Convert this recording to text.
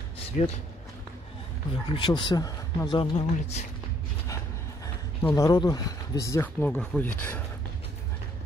Свет выключился на данной улице. Но народу везде много ходит.